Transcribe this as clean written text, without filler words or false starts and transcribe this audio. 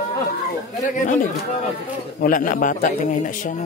Ano? Wala na bata tingay na siya, no.